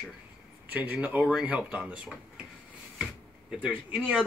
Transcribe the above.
Changing the O-ring helped on this one. If there's any other